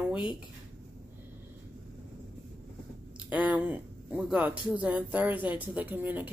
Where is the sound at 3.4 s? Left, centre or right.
Centre.